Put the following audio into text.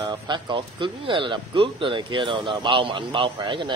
Phát cỏ cứng hay là đập cước rồi này kia rồi là bao mạnh bao khỏe cho anh em.